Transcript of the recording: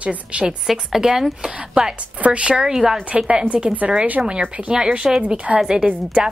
Is shade 6 again. But for sure, you gotta take that into consideration when you're picking out your shades, because it is